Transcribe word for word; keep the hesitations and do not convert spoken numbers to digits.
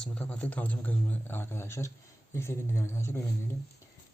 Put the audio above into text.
Kısmını kapattık. Tartışma kısmı arkadaşlar. İlk dediğim gibi arkadaşlar öğrenelim.